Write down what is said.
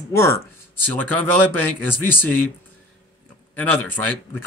Were Silicon Valley Bank, SVC, and others, right?